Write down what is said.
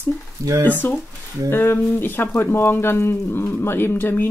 Ja. Ist so. Ja. Ich habe heute Morgen dann mal eben einen Termin.